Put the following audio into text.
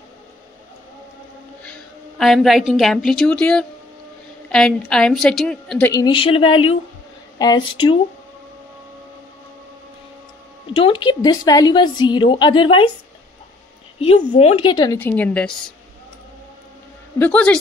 I am writing amplitude here and I am setting the initial value as 2. Don't keep this value as 0, otherwise you won't get anything in this, because it's